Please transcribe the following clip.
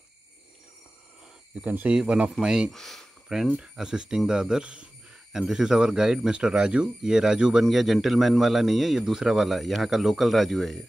You can see one of my friend assisting the others, and this is our guide Mr. Raju. ये राजू बन गया gentleman वाला नहीं है, ये दूसरा वाला है, यहाँ का लोकल राजू है ये।